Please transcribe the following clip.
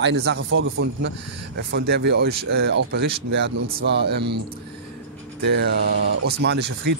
Eine Sache vorgefunden, von der wir euch auch berichten werden, und zwar der osmanische Friedhof.